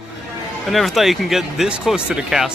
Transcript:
I never thought you can get this close to the castle.